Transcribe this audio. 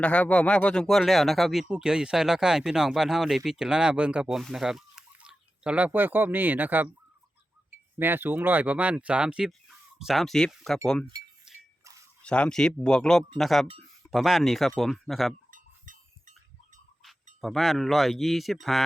นะครับเว่ามาพอสมควรแล้วนะครับวิทย์ผู้เขียวสิใส่ราคาให้พี่น้องบ้านเฮาได้พิจารณาเบิ่งครับผมนะครับ สำหรับกล้วยครอบนี้นะครับ แม่สูงร้อยประมาณ30 30ครับผม30บวกลบนะครับ ประมาณนี้ครับผมนะครับ ประมาณ125